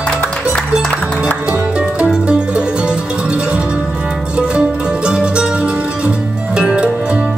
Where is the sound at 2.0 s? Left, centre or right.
Centre.